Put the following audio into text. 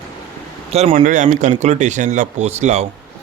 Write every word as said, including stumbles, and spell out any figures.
तर मंडळी, आम्ही कणकवली स्टेशनला पोचलाव.